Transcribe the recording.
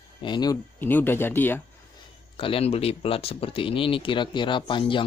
Ya, ini udah jadi ya. Kalian beli pelat seperti ini kira-kira panjang.